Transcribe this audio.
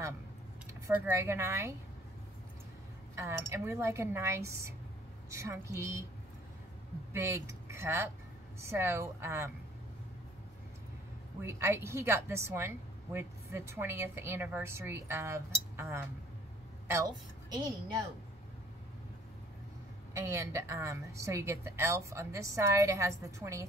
For Greg and I. And we like a nice, chunky, big cup. So, he got this one with the 20th anniversary of Elf. Annie, no. And so you get the elf on this side. It has the 20th